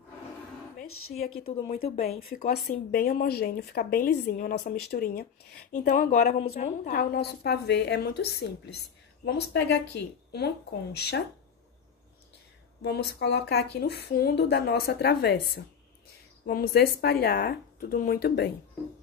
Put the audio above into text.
Mexi aqui tudo muito bem, ficou assim bem homogêneo, fica bem lisinho a nossa misturinha. Então agora vamos montar o nosso pavê, é muito simples. Vamos pegar aqui uma concha, vamos colocar aqui no fundo da nossa travessa. Vamos espalhar tudo muito bem.